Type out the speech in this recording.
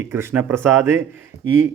Krishnaprasad, E.